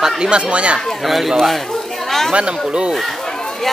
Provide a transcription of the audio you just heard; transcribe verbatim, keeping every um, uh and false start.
Empat lima semuanya. Sama di bawah. Lima enam puluh. Ya.